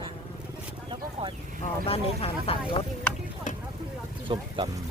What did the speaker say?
อ๋อ บ้านนี้ทานสามรส ส้มตำ